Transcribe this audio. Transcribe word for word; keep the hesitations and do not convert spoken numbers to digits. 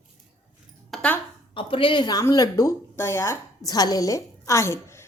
आता आपले रामलड्डू तयार झालेले आहेत.